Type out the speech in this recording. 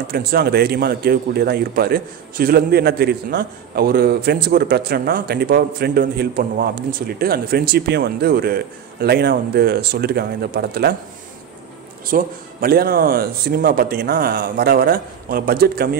Confidence அங்கே தைரியமாக அந்த கேவுக்குள்ளேயே தான் இருப்பார். ஸோ இதுலேருந்து என்ன தெரியுதுன்னா, ஒரு ஃப்ரெண்ட்ஸுக்கு ஒரு பிரச்சனைனா கண்டிப்பாக ஃப்ரெண்டு வந்து ஹெல்ப் பண்ணுவான் அப்படின்னு சொல்லிட்டு அந்த ஃப்ரெண்ட்ஷிப்பையும் வந்து ஒரு லைனாக வந்து சொல்லியிருக்காங்க இந்த படத்தில். ஸோ மலையாளம் சினிமா பார்த்தீங்கன்னா வர வர அவங்க பட்ஜெட் கம்மியாக.